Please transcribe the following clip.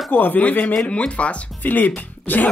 Cor, virei vermelho. Muito fácil. Felipe. Gente,